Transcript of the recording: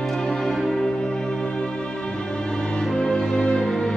(no speech)